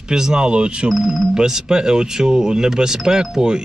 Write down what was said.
Пізнало оцю небезпеку.